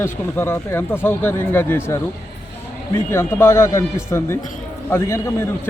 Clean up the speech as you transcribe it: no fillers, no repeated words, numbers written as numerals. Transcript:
వేసుకున్న తర్వాత ఎంత సౌకర్యంగా చేశారు, మీకు ఎంత బాగా కనిపిస్తుంది, అది కనుక మీరు.